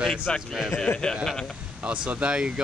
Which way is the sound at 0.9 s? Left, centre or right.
Left.